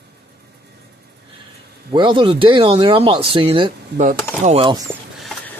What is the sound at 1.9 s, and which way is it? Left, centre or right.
Speech, centre.